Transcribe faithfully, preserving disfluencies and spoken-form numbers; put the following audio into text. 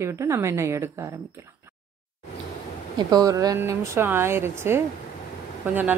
விட்டு நம்ம என்ன எடுக்க ஆரம்பிக்கலாம். இப்போ ஒரு ரெண்டு நிமிஷம் ஆயிடுச்சு. கொஞ்சம் நல்லா.